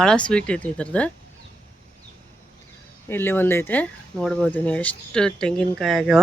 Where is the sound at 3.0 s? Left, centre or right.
Centre.